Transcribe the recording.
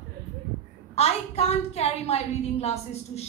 I can't carry my reading glasses to.